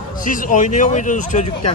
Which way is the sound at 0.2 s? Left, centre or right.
Left.